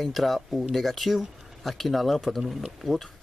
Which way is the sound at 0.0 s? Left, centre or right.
Centre.